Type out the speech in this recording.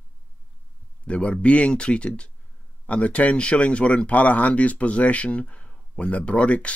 They were being treated, and the 10 shillings were in Parahandi's possession when the Brodick